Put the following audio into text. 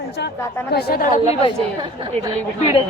घशात अडकली पाहिजे इडली.